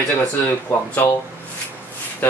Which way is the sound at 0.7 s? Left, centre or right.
Left.